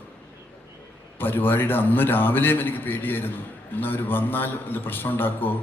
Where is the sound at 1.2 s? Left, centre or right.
Left.